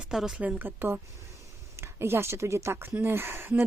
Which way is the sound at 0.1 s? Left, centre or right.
Centre.